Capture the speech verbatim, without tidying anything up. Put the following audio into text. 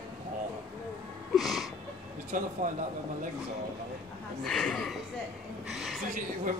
Oh. He's trying to find out where my legs are. Is it? When